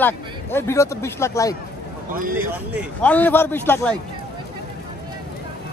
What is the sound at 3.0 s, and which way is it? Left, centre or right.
Speech, centre.